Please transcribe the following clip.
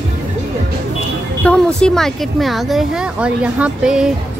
तो हम उसी मार्केट में आ गए हैं और यहाँ पे।